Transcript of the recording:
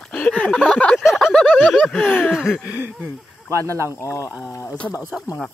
Kuan na lang oh, usa ba mga.